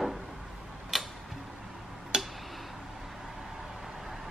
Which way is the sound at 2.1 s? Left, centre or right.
Right.